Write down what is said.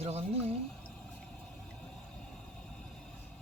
들어갔네.